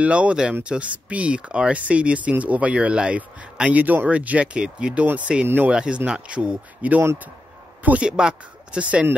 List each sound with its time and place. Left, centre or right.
0.0 s speech: right
4.6 s speech: centre
5.0 s speech: right
5.7 s speech: right
8.0 s speech: right